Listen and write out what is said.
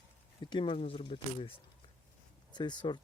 Який можна зробити висновок? Цей сорт.